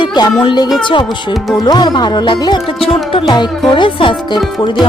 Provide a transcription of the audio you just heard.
কেমন লেগেছে অবশ্যই বলো, আর ভালো লাগলে একটা ছোট্ট লাইক করে সাবস্ক্রাইব করে দিও।